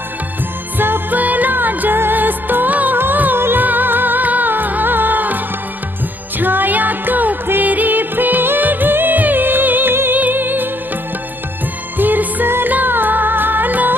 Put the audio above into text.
सपना जस्तो होला, छाया त्यो फेरि फेरि तिर्सना।